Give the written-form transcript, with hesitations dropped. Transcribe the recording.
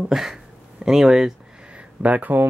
Anyways, back home.